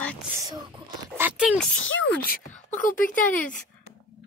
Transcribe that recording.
That's so cool. That thing's huge. Look how big that is.